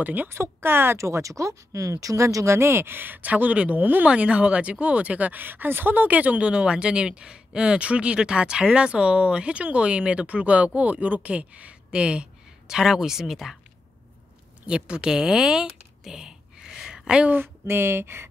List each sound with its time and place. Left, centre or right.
0.0 s speech: right
0.3 s speech: right
0.9 s speech: right
4.1 s speech: right
11.2 s a sound: right
12.7 s speech: centre
14.7 s speech: centre
17.3 s speech: right